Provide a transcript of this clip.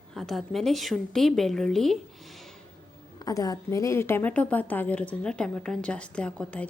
ಅದಾದಮೇಲೆ ಶುಂಠಿ, ಬೆಳ್ಳುಳ್ಳಿ. ಅದಾದಮೇಲೆ ಇಲ್ಲಿ ಟೊಮೆಟೊ ಬಾತ್ ಆಗಿರೋದ್ರಿಂದ ಟೊಮೆಟೊನ ಜಾಸ್ತಿ ಹಾಕೋತಾ.